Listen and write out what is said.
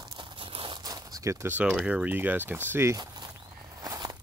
Let's get this over here where you guys can see.